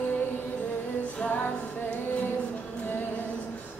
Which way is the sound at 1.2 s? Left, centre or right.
Left.